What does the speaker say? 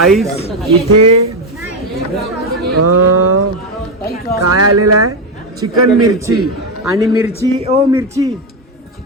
Guys, इथे काय आलेलं आहे? चिकन मिरची आणि मिरची, ओ मिरची.